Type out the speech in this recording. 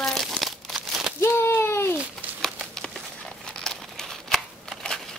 Yay!